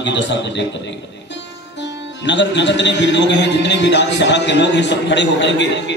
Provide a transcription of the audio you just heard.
की दशा को देख करके नगर के जितने भी लोग हैं, जितने भी राज्यसभा के लोग हैं, सब खड़े होकर के।